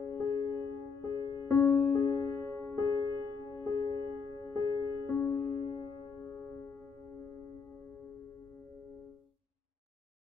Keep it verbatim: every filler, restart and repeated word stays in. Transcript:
(no speech)